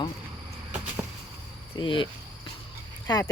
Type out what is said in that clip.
สิ ค่ะ